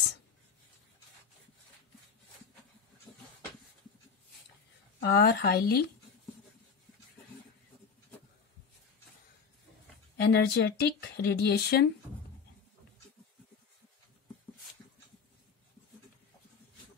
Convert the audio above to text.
Are highly energetic radiation.